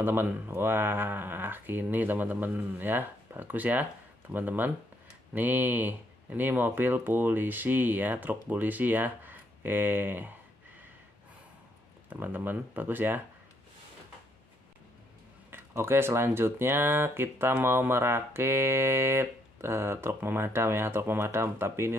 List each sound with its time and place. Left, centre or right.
0.0 s speech: right
12.1 s speech: right
15.5 s speech: right